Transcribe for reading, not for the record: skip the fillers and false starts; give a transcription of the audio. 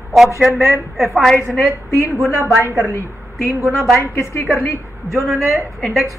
Option में FIs ने 3 गुना buying कर ली। 3 गुना बाइंग किसकी कर ली? जो उन्होंने इंडेक्स।